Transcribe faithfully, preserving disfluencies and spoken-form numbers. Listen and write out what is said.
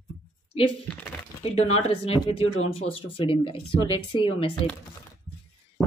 If it do not resonate with you, don't force to fit in, guys. So let's see your message.